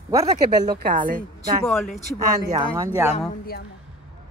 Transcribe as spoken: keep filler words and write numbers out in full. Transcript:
Guarda che bel locale. Sì, ci vuole, ci vuole. Andiamo, dai, andiamo. Andiamo, andiamo.